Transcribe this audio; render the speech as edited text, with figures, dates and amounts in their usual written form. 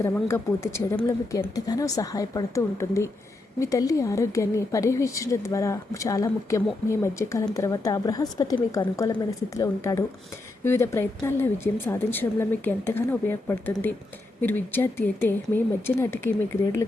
క్రమంగా పూర్తి చేయడంలో మీకు ఎంతగానో సహాయపడుతూ ఉంటుంది. మీ తల్లి ఆరోగ్యాన్ని పర్యవేక్షించడం ద్వారా చాలా ముఖ్యము. మీ మధ్యకాలం తర్వాత బృహస్పతి మీకు అనుకూలమైన స్థితిలో ఉంటాడు. వివిధ ప్రయత్నాల్లో విజయం సాధించడంలో మీకు ఎంతగానో ఉపయోగపడుతుంది. మీరు విద్యార్థి అయితే మే మధ్య నాటికి మీ గ్రేడ్లు.